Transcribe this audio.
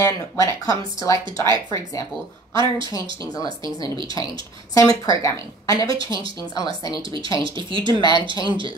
And when it comes to like the diet, for example, I don't change things unless things need to be changed. Same with programming. I never change things unless they need to be changed. If you demand changes,